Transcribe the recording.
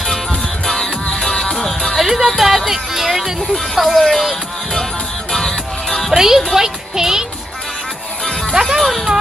I just have to add the ears and then color it. But I use white paint. That's how.